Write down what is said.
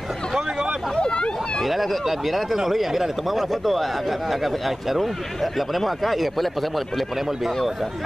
Mira la tecnología, mira, le tomamos la foto a Charún, la ponemos acá y después le ponemos el video acá.